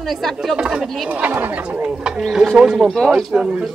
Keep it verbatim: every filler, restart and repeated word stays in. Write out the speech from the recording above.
Und ich sag dir, ob ich damit leben kann oder nicht. Nee, schauen Sie mal den Preis irgendwie.